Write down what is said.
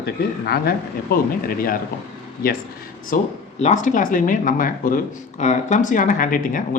நாங்கள் எப்போவுமே ரெடியாக இருப்போம். S, so last கிளாஸ்லேயுமே நம்ம ஒரு கிளம்சியான ஹேண்ட் ரைட்டிங்கை.